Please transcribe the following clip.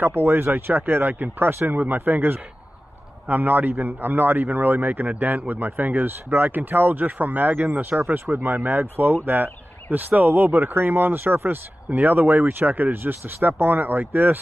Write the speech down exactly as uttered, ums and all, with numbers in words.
Couple ways I check it. I can press in with my fingers. I'm not even I'm not even really making a dent with my fingers, but I can tell just from magging the surface with my mag float that there's still a little bit of cream on the surface. And the other way we check it is just to step on it like this.